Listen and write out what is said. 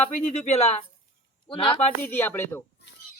આપી દીધું પેલા. ના પાડી દીધી આપણે તો.